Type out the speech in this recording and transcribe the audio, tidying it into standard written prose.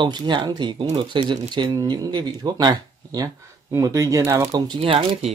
Chính hãng thì cũng được xây dựng trên những cái vị thuốc này nhé. Nhưng mà tuy nhiên Abacon chính hãng thì